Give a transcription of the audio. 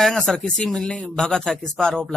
कहेंगे सर, किसी मिलनी भगत है, किस पर आरोप?